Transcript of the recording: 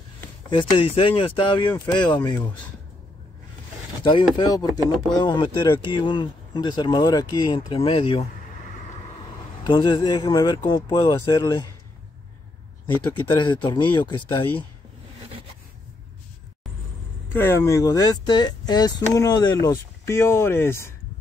Este diseño está bien feo, amigos. Está bien feo porque no podemos meter aquí un desarmador aquí entre medio. Entonces déjenme ver cómo puedo hacerle. Necesito quitar ese tornillo que está ahí. Ok, amigos, este es uno de los peores.